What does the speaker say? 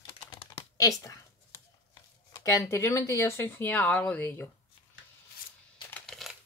Esta, que anteriormente ya os he enseñado algo de ello.